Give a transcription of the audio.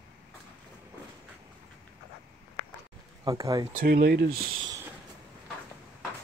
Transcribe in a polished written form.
Okay, 2 litres.